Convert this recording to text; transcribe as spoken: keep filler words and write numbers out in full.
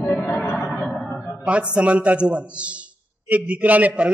પાંચ સમાનતા જોવાની. એક દીકરાને.